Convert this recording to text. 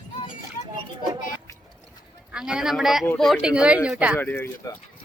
അങ്ങനെ നമ്മുടെ ബോട്ടിങ് കഴിഞ്ഞു കേട്ടാ. പരിപാടി കഴിഞ്ഞിട്ടാ.